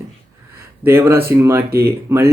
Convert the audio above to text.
దేవరా సినిమాకి మళ్ళీ.